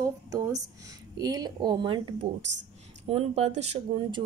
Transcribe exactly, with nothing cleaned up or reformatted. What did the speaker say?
Of those ill omened boots, उन बदशगुन।